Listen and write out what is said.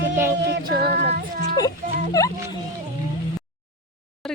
Thank you so much.